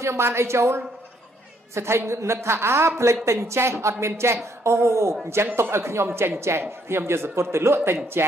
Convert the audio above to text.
ខ្ញុំបានអីចូល? សេដ្ឋីនឹកថា អើភ្លេចទិញចេះ អត់មានចេះ អូ អញ្ចឹងទុកឲ្យខ្ញុំចេញចេះ ខ្ញុំយកសំពត់ទៅលក់ទិញចេះ។